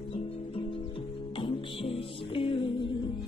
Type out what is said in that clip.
Anxious.